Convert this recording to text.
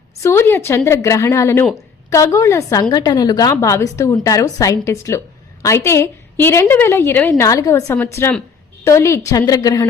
సూర్య చంద్ర గ్రహణాలను ఖగోళ సంఘటనలుగా భావిస్తూ ఉంటారు సైంటిస్టులు. అయితే ఈ 2024వ సంవత్సరం తొలి చంద్రగ్రహణం.